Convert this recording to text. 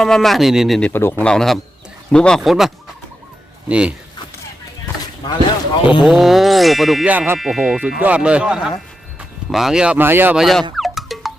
มามานี่นี่นี่ปลาดุกของเรานะครับมือมาคนมา นี่ มาแล้ว โอ้โหปลาดุกย่างครับ โอ้โห สุดยอดเลย มาเยอะมาเยอะมาเยอะ